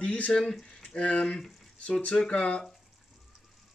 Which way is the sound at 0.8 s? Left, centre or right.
Left.